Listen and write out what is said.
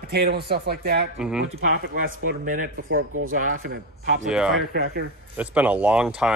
Potato and stuff like that. Once you pop it, it lasts about a minute before it goes off, and it pops like a firecracker. It's been a long time.